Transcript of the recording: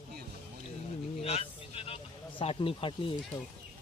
চাটনি ফাটনি এইসব।